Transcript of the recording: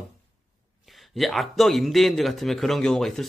이제 악덕 임대인들 같으면 그런 경우가 있을